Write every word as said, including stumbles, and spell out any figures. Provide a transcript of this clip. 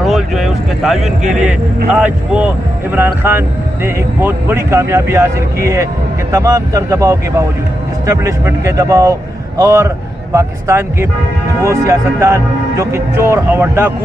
Role जो है उसके तअय्युन के लिए आज वो इमरान खान ने एक बहुत बड़ी कामयाबी हासिल की है कि तमाम तर दबाव के बावजूद, इस्टेब्लिशमेंट के दबाव और पाकिस्तान के वो सियासतदान जो कि चोर और डाकू।